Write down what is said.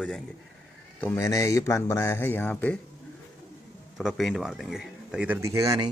हो जाएंगे। तो मैंने ये प्लान बनाया है, यहाँ पे थोड़ा पेंट मार देंगे तो इधर दिखेगा नहीं।